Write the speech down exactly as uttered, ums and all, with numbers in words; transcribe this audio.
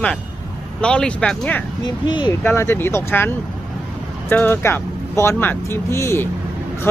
มัด นอริชแบบเนี้ยทีมที่กำลังจะหนีตกชั้น เจอกับบอร์นมัธทีมที่